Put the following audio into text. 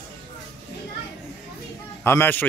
I'm actually